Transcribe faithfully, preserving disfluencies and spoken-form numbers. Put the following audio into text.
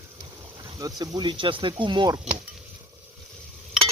До цибулі, часнику моркву.